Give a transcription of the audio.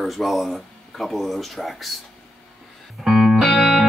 As well on a couple of those tracks.